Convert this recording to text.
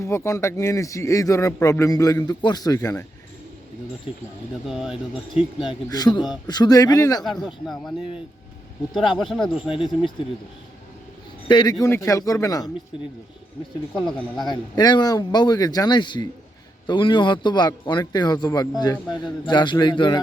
Contact নিয়ে নিচ্ছি, এই ধরনের প্রবলেমগুলো কিন্তু করছে ওইখানে। এটা তো ঠিক না, এটা তো ঠিক না, কিন্তু শুধু এই বিলি না, টাকার দোষ না, মানে উত্তর আবাসনের দোষ না, এটা হচ্ছে মিস্ত্রির দোষ। তো এটা কি উনি খেয়াল করবে না? মিস্ত্রির দোষ, মিস্ত্রি করলো কেন, লাগাইলো? এটা আমি বাবুকে জানাইছি, তো উনিও হতবাক, অনেকটাই হতবাক যে আসলে এই ধরনের।